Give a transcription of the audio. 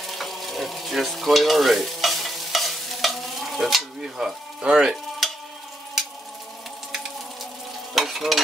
That's just quite alright. That's gonna be hot. Alright. Next one.